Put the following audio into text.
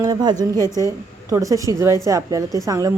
चांगलं भाजून घ्यायचं आहे, थोडंसं शिजवायचं आहे आपल्याला ते चांगलं.